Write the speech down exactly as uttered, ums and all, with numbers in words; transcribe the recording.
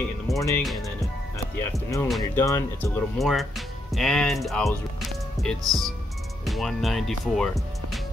In the morning, and then at the afternoon when you're done, it's a little more. And I was, it's one ninety-four.